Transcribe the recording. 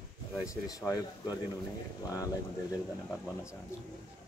र यसरी सहयोग गरिदिनु हुने उहाँलाई म धेरै धेरै धन्यवाद भन्न चाहन्छु।